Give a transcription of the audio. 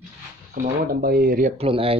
កុំមកដើម្បីរៀបខ្លួនឯង។